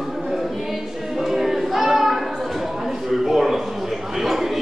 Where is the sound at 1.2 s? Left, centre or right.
Centre.